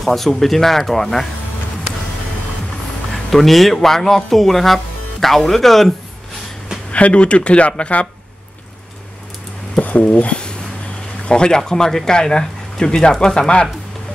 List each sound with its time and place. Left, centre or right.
0.0 s speech: centre
3.1 s speech: centre
6.9 s speech: left
9.8 s speech: left